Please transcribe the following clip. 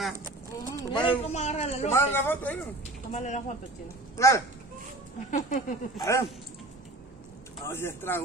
Miren cómo agarra la Tomar la foto ahí, ¿no? Tomarle la foto, chino. Claro. A ver. A ver si estrago.